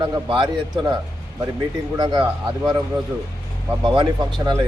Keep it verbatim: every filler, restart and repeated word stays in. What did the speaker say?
భారీ ఎత్తున మరి మీటింగ్ కూడా ఆదివారం రోజు మా భవానీ ఫంక్షన్ హాల్లో.